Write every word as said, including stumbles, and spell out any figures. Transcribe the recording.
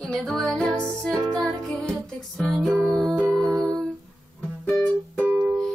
Y me duele aceptar que te extraño.